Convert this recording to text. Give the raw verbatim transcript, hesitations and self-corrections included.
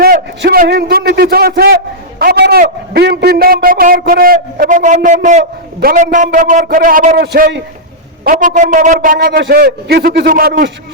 সীমাহীন দুর্নীতি চলেছে। আবারও বিএনপির নাম ব্যবহার করে এবং অন্যান্য দলের নাম ব্যবহার করে আবারও সেই অপকর্ম আবার বাংলাদেশে কিছু কিছু মানুষ।